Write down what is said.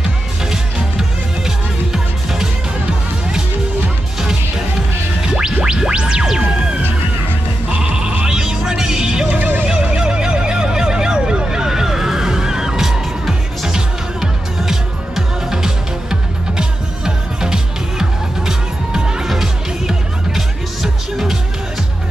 Are you ready? Yo, yo, yo, yo, yo, yo, yo, yo.